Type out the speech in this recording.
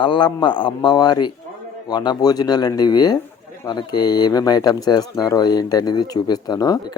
తాళ్ళమ్మ అమ్మవారి వనభోజనాలు అండి ఇవి. మనకి ఏమేమి ఐటమ్స్ వేస్తున్నారో ఏంటి అనేది చూపిస్తాను. ఇక్కడ.